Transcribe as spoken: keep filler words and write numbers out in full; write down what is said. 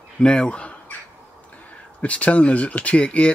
Now, it's telling us it'll take eight.